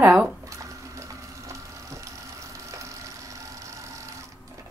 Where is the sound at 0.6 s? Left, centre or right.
Right.